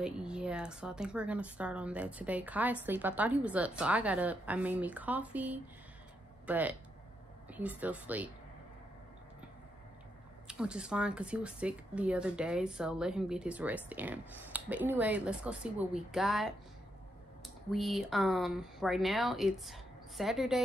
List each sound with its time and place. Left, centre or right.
0.0 s speech: centre
10.4 s speech: centre